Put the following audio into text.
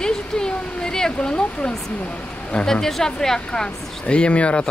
Degetul e în regulă, nu plâns mult. Dar deja vrea acasă, știi? Ei mi-au arătat.